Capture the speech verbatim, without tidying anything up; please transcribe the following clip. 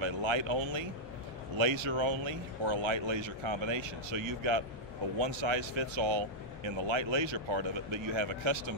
A light only, laser only, or a light laser combination. So you've got a one size fits all in the light laser part of it, but you have a custom.